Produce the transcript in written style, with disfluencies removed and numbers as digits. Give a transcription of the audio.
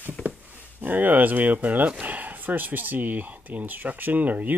There we go, as we open it up. First we see the instruction or